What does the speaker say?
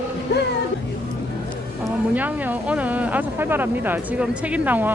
문양역 오늘 아주 활발합니다. 지금 책임당원.